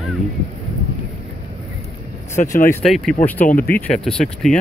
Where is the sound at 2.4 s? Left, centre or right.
Left.